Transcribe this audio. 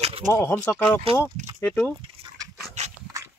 মই অসম চৰকাৰকো এইটো।